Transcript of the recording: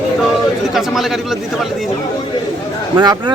তো যদি কাঁচামালের গাড়িগুলো দিতে পারলে দিয়ে দেবো। মানে আপনারা।